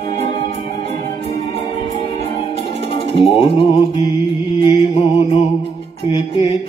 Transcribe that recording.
মন দিয়ে মন পেতে।